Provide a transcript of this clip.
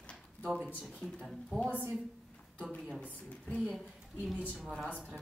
Dobit će hitan poziv, dobijali su i prije i mi ćemo raspraviti.